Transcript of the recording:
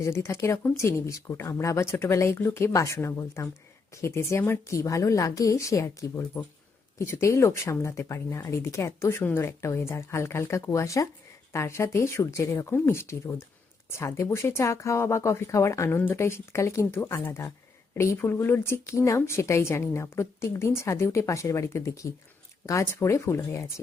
যদি থাকে এরকম চিনি বিস্কুট, আমরা আবার ছোটবেলায় এগুলোকে বাসনা বলতাম। খেতে যে আমার কি ভালো লাগে সে আর কি বলবো, কিছুতেই লোভ সামলাতে পারি না। আর এদিকে এত সুন্দর একটা ওয়েদার, হালকা হালকা কুয়াশা, তার সাথে সূর্যের এরকম মিষ্টি রোদ। ছাদে বসে চা খাওয়া বা কফি খাওয়ার আনন্দটাই শীতকালে কিন্তু আলাদা। আর এই ফুলগুলোর যে কী নাম সেটাই জানি না। প্রত্যেক দিন ছাদে উঠে পাশের বাড়িতে দেখি গাছ ভরে ফুল হয়ে আছে।